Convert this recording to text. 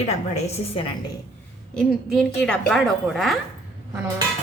డబ్బాడు వేసేసానండి. దీనికి డబ్బాడో కూడా మనం.